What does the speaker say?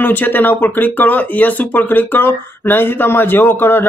છે તેના ઉપર ક્લિક કરો, યસ ઉપર ક્લિક કરો અને અહીંથી તમારે જેવો કલર.